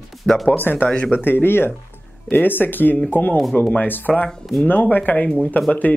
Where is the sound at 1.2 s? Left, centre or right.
Left.